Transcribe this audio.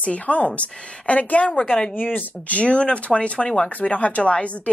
Homes. And again, we're going to use June of 2021 because we don't have July's